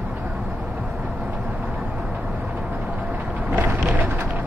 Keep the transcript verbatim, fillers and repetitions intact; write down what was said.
(no speech)